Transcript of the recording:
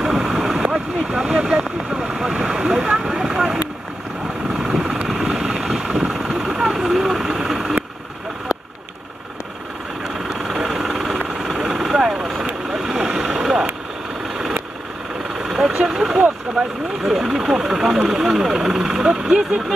Возьмите, а мне 5 тысяч хватит. Ну там уже хватит. Ну куда вы мерзнете? Куда я вас возьму? Куда? До Черняховска возьмите. До Черняховска, там уже сами. Вот 10.